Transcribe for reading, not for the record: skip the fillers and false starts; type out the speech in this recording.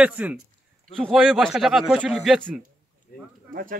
Кетсин. Сухойу башка жака көчүрүлүп кетсин.